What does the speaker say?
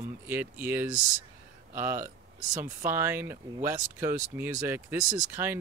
It is some fine West Coast music. This is kind